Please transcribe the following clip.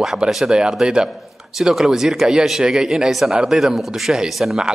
Waxbarashada ee ardayda. Sidoo kale wasiirka ayaa sheegay in aysan ardayda Muqdisho haysan.